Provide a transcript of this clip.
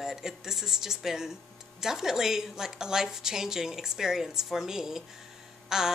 This has just been definitely like a life-changing experience for me.